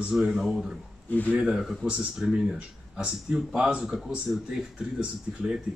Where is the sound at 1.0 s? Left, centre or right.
Left.